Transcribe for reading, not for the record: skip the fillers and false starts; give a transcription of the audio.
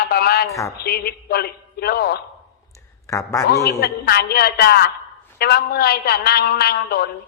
ประมาณ ครับ 40 กว่ากิโล ครับ บ้านนี้ โอ้ มีปาฏิหาริย์เยอะจ้า แต่ว่าเมื่อยจ้ะ นั่งโดน